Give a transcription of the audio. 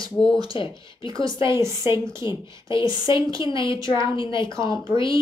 Water because they are sinking. They are sinking, they are drowning, they can't breathe.